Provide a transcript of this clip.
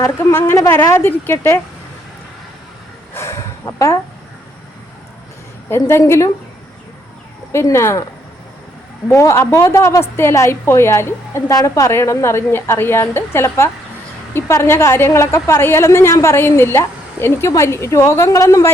ആർക്കും അങ്ങനെ വരാതിരിക്കട്ടെ. അപ്പം എന്തെങ്കിലും പിന്നെ അബോധാവസ്ഥയിലായിപ്പോയാൽ എന്താണ് പറയണമെന്ന് അറിയാണ്ട് ചിലപ്പോൾ ഈ പറഞ്ഞ കാര്യങ്ങളൊക്കെ പറയലെന്ന് ഞാൻ പറയുന്നില്ല. എനിക്ക് വലിയ രോഗങ്ങളൊന്നും.